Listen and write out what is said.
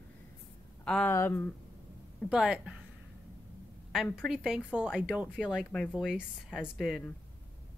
But I'm pretty thankful. I don't feel like my voice has been